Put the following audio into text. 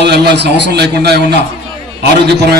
వెళ్ళాల్సిన అవసరం లేకుండా ఏమన్నా ఆరోగ్యపరమైన.